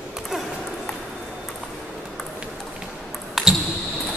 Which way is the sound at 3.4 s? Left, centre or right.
Centre.